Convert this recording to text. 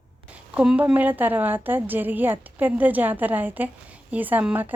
కుంభమేళ తర్వాత జరిగే అతిపెద్ద జాతర అయితే ఈ సమ్మక్క.